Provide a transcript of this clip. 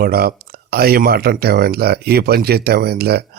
కూడా ఈ మాట అంటే ఏమైందిలే, ఈ పని చేస్తే ఏమైందిలే.